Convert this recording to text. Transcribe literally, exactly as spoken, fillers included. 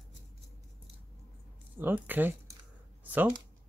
Okay, so.